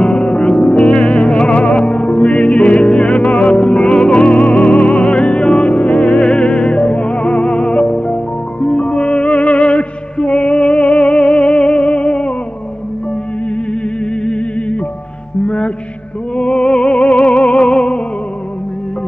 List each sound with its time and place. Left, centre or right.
0.0 s music: left
5.8 s music: left
14.2 s music: left